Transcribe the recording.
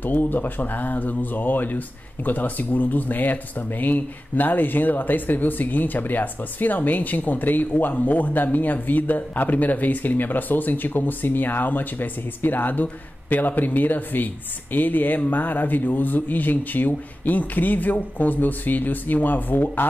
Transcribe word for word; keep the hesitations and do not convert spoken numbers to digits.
Todo apaixonado nos olhos, enquanto ela segura um dos netos também. Na legenda ela até escreveu o seguinte, abre aspas, finalmente encontrei o amor da minha vida. A primeira vez que ele me abraçou, senti como se minha alma tivesse respirado pela primeira vez. Ele é maravilhoso e gentil, incrível com os meus filhos e um avô